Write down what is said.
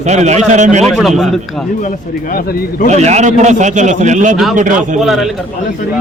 Sir, ಇದು ಐಷಾರಾಮಿ election. Sir, ಯಾರು ಕೂಡ ಸಾಚಲ್ಲ ಸರ್, ಎಲ್ಲ ದುಡ್ಡು ಕೊಟ್ರೆ ಸರ್. ಕೋಲಾರಲ್ಲಿ ಕರ್ಕೊಂಡು.